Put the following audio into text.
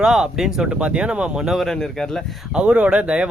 அப்படின்னு சொல்லிட்டு பார்த்தீங்கன்னா நம்ம மனோகரன் இருக்கார்ல, அவரோட.